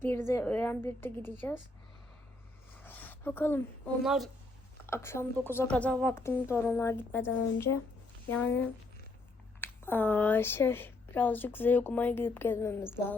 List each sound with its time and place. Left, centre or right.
0.0 s speech: centre
2.8 s a sound: centre
4.0 s speech: centre
7.3 s a woman's voice: left
8.3 s speech: centre